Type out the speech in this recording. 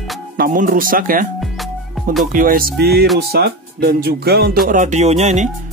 Namun rusak ya. Untuk USB rusak, dan juga untuk radionya ini.